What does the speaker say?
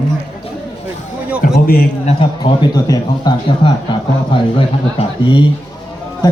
กระผมเองนะครับ ขอเป็นตัวแทนของทางเจ้าภาพกราบขออภัยไว้ณโอกาสนี้